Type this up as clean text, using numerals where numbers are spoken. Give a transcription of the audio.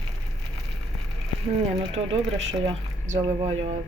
Ні, ну то добре, що я заливаю, а